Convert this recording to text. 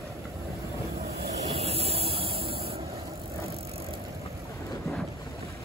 (no speech)